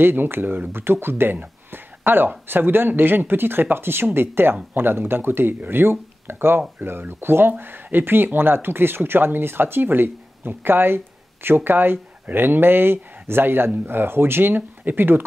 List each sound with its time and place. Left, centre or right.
0.0 s speech: right